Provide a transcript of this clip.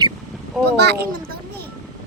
Oh. Babae man daw ni.